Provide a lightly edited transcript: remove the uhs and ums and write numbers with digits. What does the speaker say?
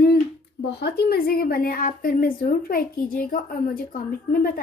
बहुत ही मज़े के बने। आप घर में ज़रूर ट्राई कीजिएगा और मुझे कमेंट में बता।